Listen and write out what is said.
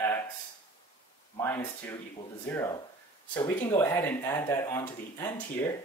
X minus 2 equal to 0. So we can go ahead and add that onto the end here.